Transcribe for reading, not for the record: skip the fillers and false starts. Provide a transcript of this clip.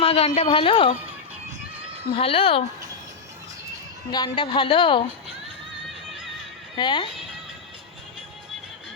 মা, গানটা ভালো? ভালো গানটা ভালো? হ্যাঁ।